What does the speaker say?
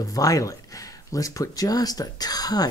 Violet. Let's put just a touch.